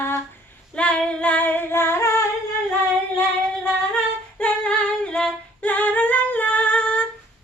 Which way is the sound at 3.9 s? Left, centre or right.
Centre.